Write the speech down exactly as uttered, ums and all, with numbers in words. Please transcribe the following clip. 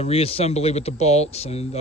Reassembly with the bolts and